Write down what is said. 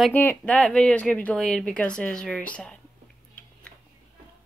That video is going to be deleted because it is very sad.